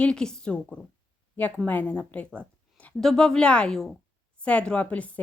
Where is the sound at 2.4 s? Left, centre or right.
Centre.